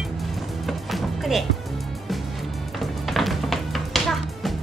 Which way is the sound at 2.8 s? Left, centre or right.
Centre.